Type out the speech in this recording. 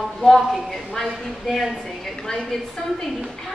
Walking, it might be dancing, it might be something you